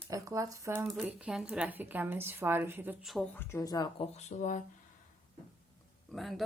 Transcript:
Eclat Femme Weekend rəfiqəmin sifarişidir. Çox gözəl qoxusu var. Məndə.